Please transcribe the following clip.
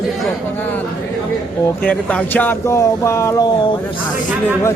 โอเคต่างชาติก็มารอ นิดนึงว่า